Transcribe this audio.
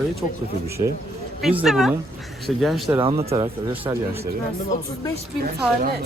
Çok kötü bir şey. Biz de bunu işte gençlere anlatarak, göster gençlere. 35 bin tane.